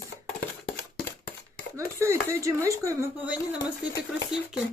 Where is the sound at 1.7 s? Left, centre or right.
Centre.